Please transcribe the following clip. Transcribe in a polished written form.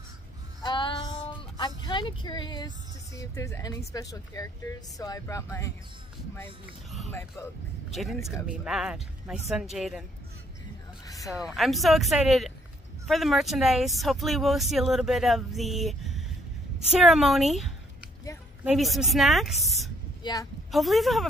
I'm kind of curious to see if there's any special characters, so I brought my book. Jaden's gonna be mad. My son Jaden. So I'm so excited for the merchandise. Hopefully we'll see a little bit of the ceremony. Yeah. Maybe some snacks. Yeah. Hopefully they'll have a